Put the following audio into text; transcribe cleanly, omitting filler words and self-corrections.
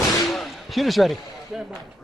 Shooters ready.